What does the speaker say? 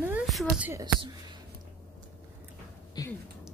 Was hier ist.